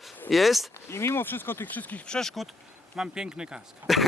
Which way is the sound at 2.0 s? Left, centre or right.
Centre.